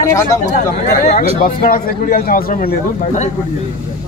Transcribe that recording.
మీరు బస్సు కాడ సెక్యూరిటీ చేయాల్సిన అవసరం ఏం లేదు, బయట సెక్యూరిటీ చేయాలి.